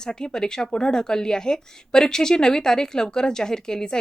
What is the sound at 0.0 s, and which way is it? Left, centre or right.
Speech, centre.